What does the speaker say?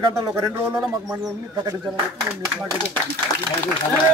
గంటల్లో ఒక 2 రోజులలో మాకు మండలాన్ని ప్రకటించాలని చెప్పి మేము.